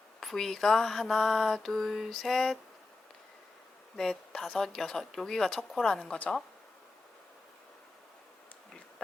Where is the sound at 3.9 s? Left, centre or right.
Centre.